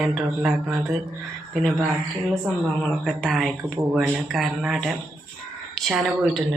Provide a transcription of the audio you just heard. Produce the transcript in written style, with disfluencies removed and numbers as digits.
ഉണ്ടാക്കുന്നത്. പിന്നെ ബാക്കിയുള്ള സംഭവങ്ങളൊക്കെ താഴേക്ക് പോവുകയാണ്. കാരണം അവിടെ ഷാന പോയിട്ടുണ്ട്.